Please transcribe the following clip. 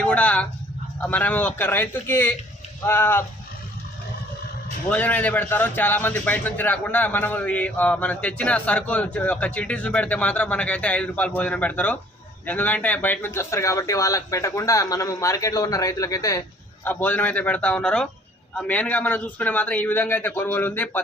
కూడా మనం ఒక రైతుకి భోజనం అయితే పెడతారు. చాలా మంది బయట నుంచి రాకుండా మనం తెచ్చిన సరుకు ఒక చీటీ చూపెడితే మాత్రం మనకైతే 5 రూపాయలు భోజనం పెడతారు. ఎందుకంటే బయట నుంచి వస్తారు కాబట్టి వాళ్ళకి పెట్టకుండా మనము మార్కెట్లో ఉన్న రైతులకైతే ఆ భోజనం అయితే పెడతా ఉన్నారు. మెయిన్ గా మనం చూసుకునే మాత్రం ఈ విధంగా అయితే కొనుగోలు ఉంది.